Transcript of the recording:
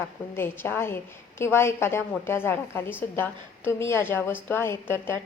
टाकून द्यायच्या आहेत किंवा एखाद्या मोठ्या झाडाखालीसुद्धा तुम्ही या ज्या वस्तू आहेत तर त्या.